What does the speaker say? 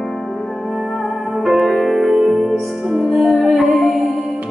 Still.